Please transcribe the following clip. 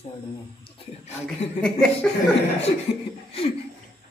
आगे।